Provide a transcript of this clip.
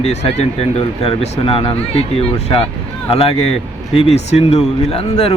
Sachin Tendulkar, Viswanathan, PT Usha, అలాగే PV Sindhu, వీళ్ళందరూ.